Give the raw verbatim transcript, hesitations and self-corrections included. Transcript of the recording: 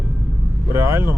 Реально.